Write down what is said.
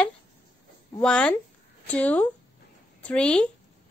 1, 2, 3.